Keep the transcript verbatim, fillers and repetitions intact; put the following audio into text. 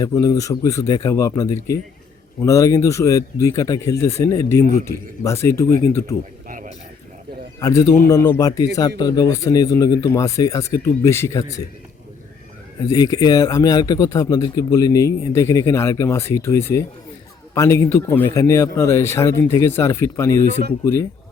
পর্যন্ত কিন্তু সব কিছু দেখাবো আপনাদেরকে। ওনারা কিন্তু দুই কাটা খেলতেছেন ডিম রুটি, বাস এইটুকুই কিন্তু টুপ। আর যেহেতু অন্যান্য বাটি চারটার ব্যবস্থা নেই, এই জন্য কিন্তু মাছে আজকে টুপ বেশি খাচ্ছে। আমি আরেকটা কথা আপনাদেরকে বলে নিই, দেখেন এখানে আরেকটা মাছ হিট হয়েছে। পানি কিন্তু কম, এখানে আপনার সাড়ে তিন থেকে চার ফিট পানি রয়েছে পুকুরে।